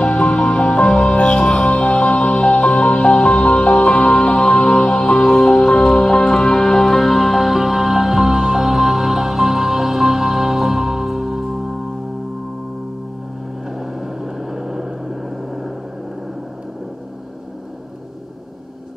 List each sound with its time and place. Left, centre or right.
0.0 s music: left; by 11.8 s centre
13.7 s vehicle: centre